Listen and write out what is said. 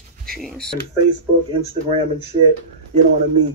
Jeez. Facebook, Instagram, and shit. You know what I mean?